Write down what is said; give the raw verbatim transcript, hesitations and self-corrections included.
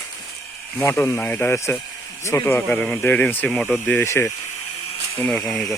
Motor না, এটা হচ্ছে ছোট আকারের দেড় ইঞ্চি মোটর দিয়ে এসে কোনো রকম।